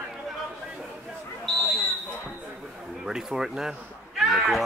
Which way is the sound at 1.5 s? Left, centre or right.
Centre.